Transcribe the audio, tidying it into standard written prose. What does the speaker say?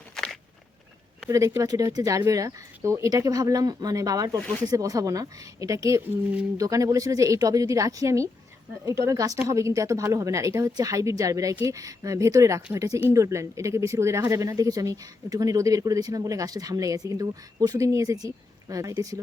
এটা দেখতে পাচ্ছ, এটা হচ্ছে জারবেরা। তো এটাকে ভাবলাম মানে বাবার প্রসেসে বসাবো না, এটাকে দোকানে বলেছিল যে এই টবে যদি রাখি আমি, এই টবে গাছটা হবে কিন্তু এত ভালো হবে না। আর এটা হচ্ছে হাইব্রিড জারবেরা, একে ভেতরে রাখতে হয়, এটা হচ্ছে ইনডোর প্ল্যান্ট, এটাকে বেশি রোদে রাখা যাবে না। দেখেছো আমি একটুখানি রোদে বের করে দিয়েছিলাম বলে গাছটা ঝামলে গেছে, কিন্তু পরশুদিন নিয়ে এসেছি, বাড়িতে ছিল।